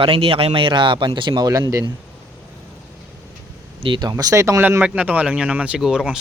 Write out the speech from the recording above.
Para hindi na kayo mahirapan kasi maulan din dito. Basta itong landmark na to, alam nyo naman siguro kung